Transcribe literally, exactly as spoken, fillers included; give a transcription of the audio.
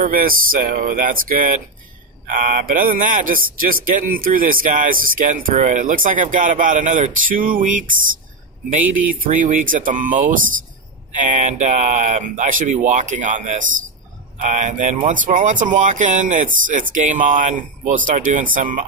Service, so that's good. Uh, but other than that, just, just getting through this, guys, just getting through it. It looks like I've got about another two weeks, maybe three weeks at the most, and um, I should be walking on this. Uh, and then once, once I'm walking, it's, it's game on. We'll start doing some